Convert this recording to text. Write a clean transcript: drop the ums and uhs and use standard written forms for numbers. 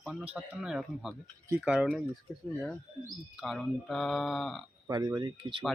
56-57 এরকম হবে। কি কারণে জিজ্ঞেস করছেন জানেন? কারণটা পারিবারিক কিছু।